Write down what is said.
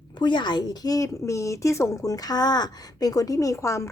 ผู้ใหญ่ที่ทรงคุณค่า เป็นคนที่มีความ